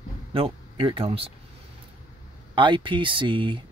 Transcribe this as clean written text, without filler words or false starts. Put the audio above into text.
Nope, here it comes. IPC.